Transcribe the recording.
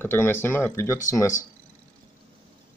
Котором я снимаю, придет смс.